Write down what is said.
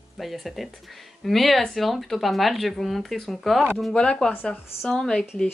Bah il y a sa tête. Mais c'est vraiment plutôt pas mal, je vais vous montrer son corps. Donc voilà quoi ça ressemble avec les